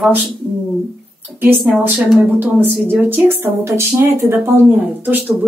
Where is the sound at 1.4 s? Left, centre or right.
Centre.